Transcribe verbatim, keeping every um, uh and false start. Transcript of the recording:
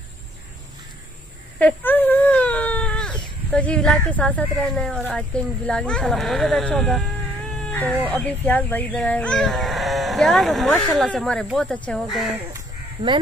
तो जी व्लॉग के साथ साथ रहना है और आज के व्लॉग इंशाल्लाह बहुत ज़्यादा अच्छा होगा। तो अभी फयाज भाई इधर आए हुए हैं। प्याज माशाल्लाह से हमारे बहुत अच्छे हो गए हैं। मैं।